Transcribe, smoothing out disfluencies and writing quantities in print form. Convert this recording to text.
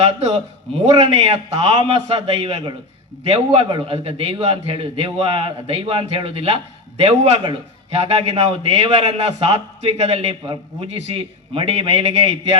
ಅದು ಮೂರನೆಯ ತಾಮಸ ದೈವಗಳು, ದೆವ್ವಗಳು. ಅದಕ್ಕೆ ದೈವ ಅಂತ ಹೇಳಿ ದೈವ ಅಂತ ಹೇಳುವುದಿಲ್ಲ, ದೆವ್ವಗಳು. ಹಾಗಾಗಿ ನಾವು ದೇವರನ್ನ ಸಾತ್ವಿಕದಲ್ಲಿ ಪೂಜಿಸಿ ಮಡಿ ಮೈಲಿಗೆ ಇತ್ಯಾದಿ.